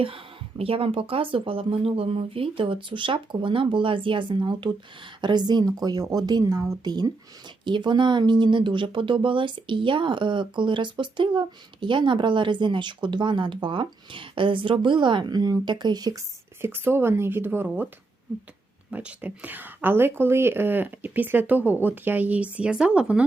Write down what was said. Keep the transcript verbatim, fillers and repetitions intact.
Я вам показувала в минулому відео цю шапку, вона була зв'язана отут резинкою один на один, і вона мені не дуже подобалась. І я, коли розпустила, я набрала резиночку два на два, зробила такий фікс, фіксований відворот. От, бачите? Але коли після того от я її зв'язала, воно